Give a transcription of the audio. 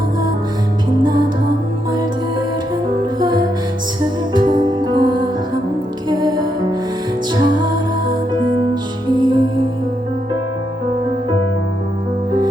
빛나던 말들은 왜 슬픔과 함께 자라는지.